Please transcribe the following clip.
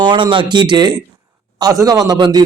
നക്കിയിട്ട് അസുഖം വന്നപ്പോൾ എന്ത് ചെയ്തു?